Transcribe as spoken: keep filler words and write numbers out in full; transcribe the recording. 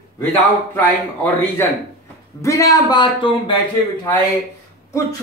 Without rhyme or reason, बिना बातों बैठे बिठाए कुछ।